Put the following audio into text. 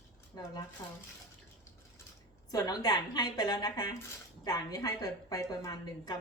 เรารักเขา ส่วนน้องด่างให้ไปแล้วนะคะ ด่างนี้ให้ไปประมาณ1กำ